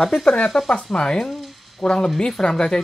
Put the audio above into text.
Tapi ternyata pas main kurang lebih frame rate-nya.